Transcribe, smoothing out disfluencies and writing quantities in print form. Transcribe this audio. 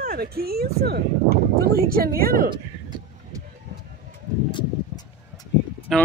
Cara, que isso? Tô no Rio de Janeiro? Não.